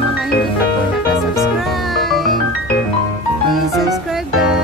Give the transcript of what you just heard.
Mga hindi pa po nakasubscribe, please subscribe guys.